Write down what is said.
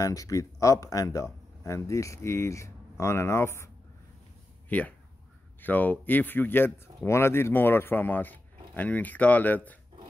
And speed up and down. And this is on and off here. So if you get one of these motors from us and you install it,